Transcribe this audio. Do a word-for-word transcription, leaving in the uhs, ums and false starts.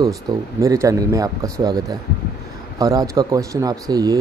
दोस्तों, मेरे चैनल में आपका स्वागत है। और आज का क्वेश्चन आपसे ये।